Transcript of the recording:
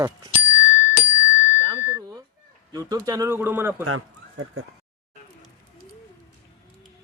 काम करू, YouTube channel उघडू म्हणा आपण. कट कर.